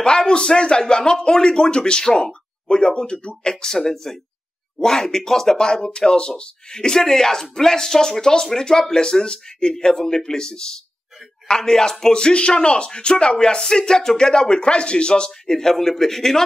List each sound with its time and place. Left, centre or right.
0.0 s speech: left
3.6 s speech: centre
5.9 s speech: left; by 12.1 s centre
12.1 s speech: left; by 16.4 s centre